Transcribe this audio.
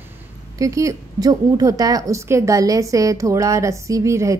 क्योंकि जो ऊँट होता है उसके गले से थोड़ा रस्सी भी रहती।